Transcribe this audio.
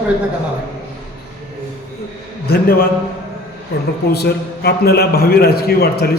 प्रयत्न करणार आहे. धन्यवाद पांडुरंग पौळ सर, आपल्याला भावी राजकीय वाटचालीस.